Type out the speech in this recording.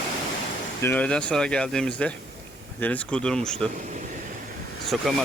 Dün öğleden sonra geldiğimizde deniz kudurmuştu. Sokamadık.